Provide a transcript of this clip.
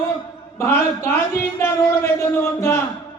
ಬಹಳ ಕಾಳಜಿಯಿಂದ ನೋಡಬೇಕನ್ನುವಂತ.